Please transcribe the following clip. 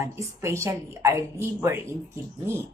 Especially our liver and kidney.